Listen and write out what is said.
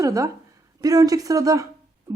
Sırada bir önceki sırada.